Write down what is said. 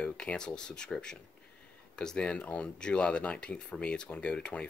Cancel subscription, because then on July the 19th for me it's going to go to 20.